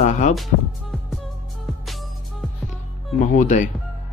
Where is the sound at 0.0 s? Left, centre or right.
Left.